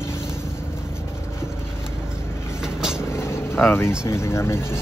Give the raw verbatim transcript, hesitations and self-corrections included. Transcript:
I don't think you see anything I'm interested.